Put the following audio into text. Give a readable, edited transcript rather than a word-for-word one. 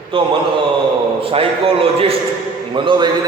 તો સાયકોલોજિસ્ટ, મનોવૈજ્ઞાનિક.